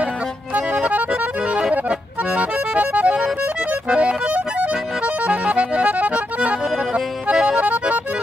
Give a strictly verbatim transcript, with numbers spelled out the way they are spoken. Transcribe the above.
(no speech)